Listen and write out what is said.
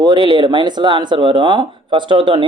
ஓரில் 7 மைனஸில் ஆன்சர் வரும். ஃபஸ்ட் ஒருத்தொன்று.